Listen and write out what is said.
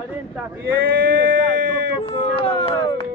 40. Hago freestyle, tonto, nada más.